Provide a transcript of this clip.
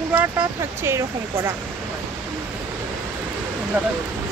পুরাটা থাকছে এরকম করা।